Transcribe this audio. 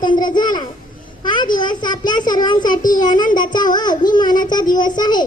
स्वातंत्र्य झाला. हा दिवस आपल्या सर्वांसाठी आनंदाचा व अभिमानाचा दिवस आहे.